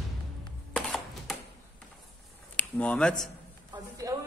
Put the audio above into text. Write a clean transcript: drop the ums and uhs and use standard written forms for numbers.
Muhammed.